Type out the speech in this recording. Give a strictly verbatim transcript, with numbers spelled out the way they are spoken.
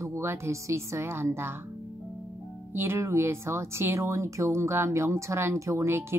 도구가 될 수 있어야 한다. 이를 위해서 지혜로운 교훈과 명철한 교훈의 길.